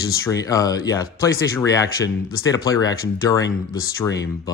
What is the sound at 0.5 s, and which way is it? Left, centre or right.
Speech, centre.